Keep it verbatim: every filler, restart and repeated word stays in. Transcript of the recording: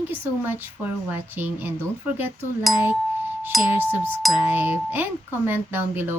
Thank you so much for watching and don't forget to like, share, subscribe, and comment down below.